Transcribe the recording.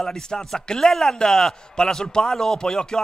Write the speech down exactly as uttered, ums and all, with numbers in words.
Alla distanza Clelland, palla sul palo, poi occhio.